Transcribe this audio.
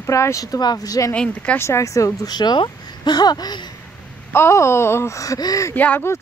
Правеше това в жен, така щях се удуша. О, я го.